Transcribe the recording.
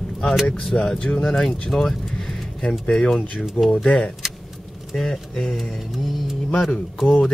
RX は17インチの扁平45で、205。